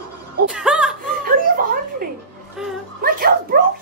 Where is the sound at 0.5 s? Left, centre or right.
Centre.